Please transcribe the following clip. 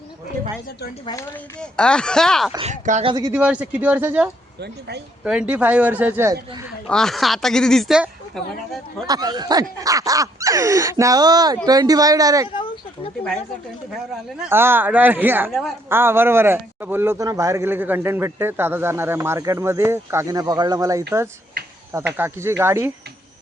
45 25 वर येते. काकाचं किती वर्ष, किती वर्षाचे? 25. 25 वर्षाचे आहेत. आता किती दिसते? ना हो, 25 डायरेक्ट. 45 25 आले ना. हा, डायरेक्ट. हा, बरोबर आहे. बोललो होतो ना, बाहेर गेले की कंटेंट भेटते. तर आता जाणार आहे मार्केटमध्ये. काकीने पकडलं मला इथंच. तर आता काकीची गाडी.